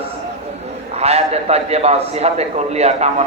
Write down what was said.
হায়াতে তাইয়্যিবা সিহাতে কুল্লিয়া কামনা।